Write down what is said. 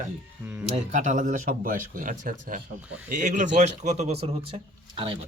না, কাঁঠালা দিলে সব বয়স্ক। আচ্ছা আচ্ছা, এগুলোর বয়স কত বছর হচ্ছে? 2.5 বছর।